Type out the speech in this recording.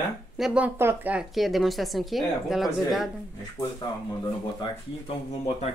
Não é bom colocar aqui a demonstração aqui? dela É, vamos fazer grudada. Aí. Minha esposa tá mandando botar aqui, então vamos botar.